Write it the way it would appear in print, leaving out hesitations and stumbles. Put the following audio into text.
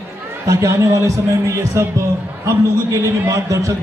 ताकि आने वाले समय में ये सब हम लोगों के लिए भी मार्गदर्शक।